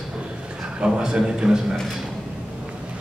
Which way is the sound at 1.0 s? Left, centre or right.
Centre.